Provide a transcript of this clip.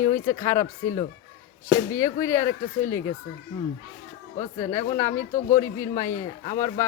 হয়েছে খারাপ ছিল, সে বিয়ে করে আর একটা চলে গেছে, বুঝছেন? এখন আমি তো গরিবের মাইয়ে, আমার।